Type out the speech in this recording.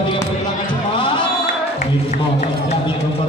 Tiga pergerakan cepat. Itu terjadi nomor.